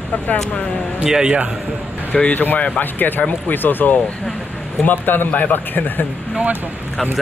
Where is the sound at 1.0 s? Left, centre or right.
Centre.